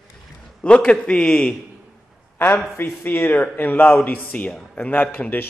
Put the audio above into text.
Look at the amphitheater in Laodicea and that condition.